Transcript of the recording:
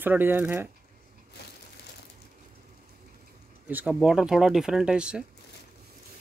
दूसरा डिज़ाइन है, इसका बॉर्डर थोड़ा डिफरेंट है इससे।